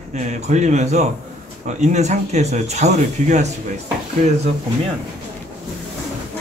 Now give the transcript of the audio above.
걸리면서 있는 상태에서 좌우를 비교할 수가 있어요. 그래서 보면.